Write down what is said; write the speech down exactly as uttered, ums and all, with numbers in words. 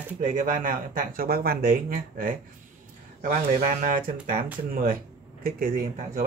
Thích lấy cái van nào em tặng cho bác van đấy nhé. Đấy. Các bác lấy van chân tám, chân mười, thích cái gì em tặng cho.